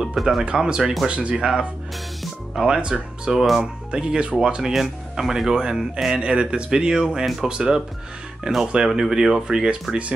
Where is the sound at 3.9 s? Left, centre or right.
Right.